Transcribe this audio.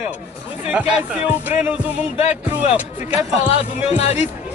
Você quer ser o Breno, o mundo é cruel. Você quer falar do meu nariz?